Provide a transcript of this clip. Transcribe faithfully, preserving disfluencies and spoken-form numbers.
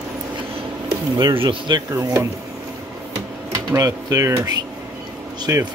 There's a thicker one right there. See if